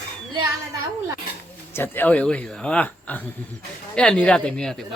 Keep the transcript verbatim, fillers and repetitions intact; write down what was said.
લે આને તો આવું લાગે. જતે ઓય ઓય, હા, એ નિરાતે નિરાતે.